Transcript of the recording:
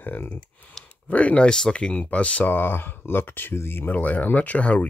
And very nice looking buzzsaw look to the middle layer. I'm not sure how